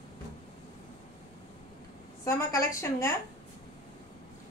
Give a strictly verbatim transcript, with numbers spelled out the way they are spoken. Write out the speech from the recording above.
செம கலெக்ஷனுங்க.